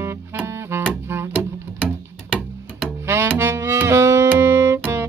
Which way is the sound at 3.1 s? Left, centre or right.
Right.